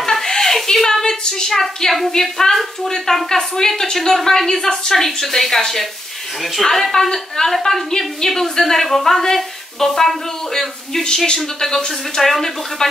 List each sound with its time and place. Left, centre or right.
0.1 s a sound: centre
0.8 s female singing: centre
2.2 s a woman's voice: centre